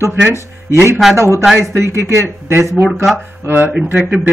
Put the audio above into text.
तो फ्रेंड्स यही फायदा होता है इस तरीके के डैशबोर्ड का, इंटरेक्टिव।